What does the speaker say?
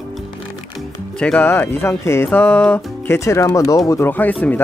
제가 이 상태에서 개체를 한번 넣어 보도록 하겠습니다.